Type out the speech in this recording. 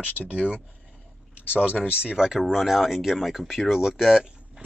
To do. So I was going to see if I could run out and get my computer looked at.